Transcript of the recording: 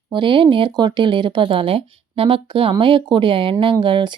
ஒரே நேர்கோட்டில் இருப்பதாலே நமக்கு அமையக்கூடிய எண்ணங்கள்,